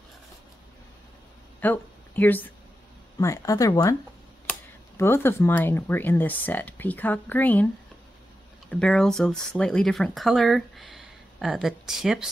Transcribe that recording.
Oh, here's my other one. Both of mine were in this set. Peacock green. The barrel's a slightly different color. The tips